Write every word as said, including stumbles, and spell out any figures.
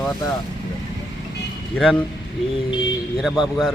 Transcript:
తర్వాత కిరణ్, ఈ వీరబాబు గారు.